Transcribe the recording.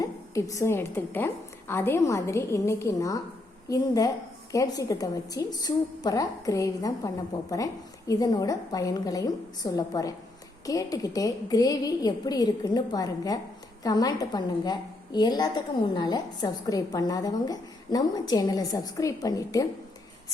டிப்ஸும் எடுத்துக்கிட்டேன். அதே மாதிரி இன்றைக்கி நான் இந்த கேப்சிகத்தை வச்சு சூப்பராக கிரேவி தான் பண்ண போகிறேன். இதனோட பயன்களையும் சொல்ல போகிறேன். கேட்டுக்கிட்டே கிரேவி எப்படி இருக்குன்னு பாருங்கள், கமெண்ட் பண்ணுங்கள். எல்லாத்துக்கும் முன்னால் சப்ஸ்கிரைப் பண்ணாதவங்க நம்ம சேனலை சப்ஸ்கிரைப் பண்ணிவிட்டு.